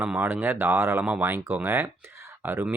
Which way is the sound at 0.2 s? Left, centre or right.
Right.